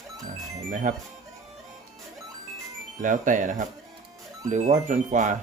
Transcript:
เห็นไหมครับ แล้วแต่นะครับ หรือว่าจนกว่า